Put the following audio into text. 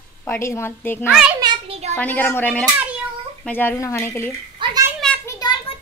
Party धमाल देखना। पानी गर्म हो रहा है मेरा, मैं जा रही हूँ नहाने के लिए। और गाइस मैं अपनी डॉल को।